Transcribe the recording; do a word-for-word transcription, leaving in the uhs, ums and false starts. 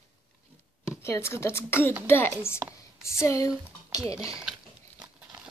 Okay, that's good. That's good. That is so good.